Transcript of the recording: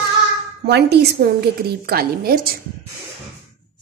1 teaspoon के करीब काली मिर्च।